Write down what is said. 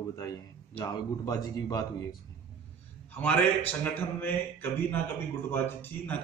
बताइए, जहाँ गुटबाजी की बात हुई है इसमें। हमारे संगठन में कभी ना कभी गुटबाजी थी, ना।